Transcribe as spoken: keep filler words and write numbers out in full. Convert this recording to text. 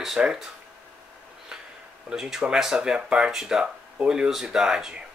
Certo? Quando a gente começa a ver a parte da oleosidade.